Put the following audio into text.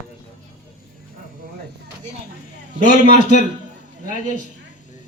Dol master Rajesh.